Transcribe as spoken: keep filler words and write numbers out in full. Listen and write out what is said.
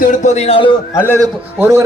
எடுப்பதினாலோ அல்லது ஒருவர்.